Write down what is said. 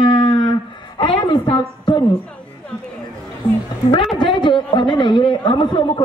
Ɛyɛ Mr. Tony Bra JJ, ɔne ne yere, ɔmo nso ɔmo.